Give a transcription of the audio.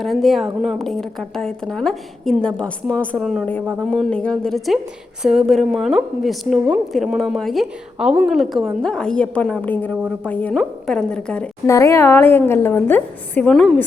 பிறந்தே ஆகணும் அப்படிங்கிற கட்டாயத்தினால இந்த பஸ்மாசுரனுடைய வதமும் நிகழ்ந்துருச்சு. சிவபெருமானும் விஷ்ணுவும் திருமணமாகி அவங்களுக்கு வந்து ஐயப்பன் அப்படிங்கிற ஒரு பையனும் பிறந்திருக்காரு. நிறைய ஆலயங்களில் வந்து சிவனும்